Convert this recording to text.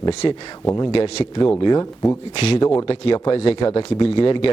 Onun gerçekliği oluyor. Bu kişi de oradaki yapay zekadaki bilgileri